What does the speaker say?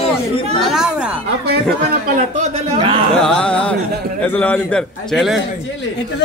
Palabra. Ah, pues esa buena para la tos, dale ahora. Ah, eso le va a limpiar. Chele.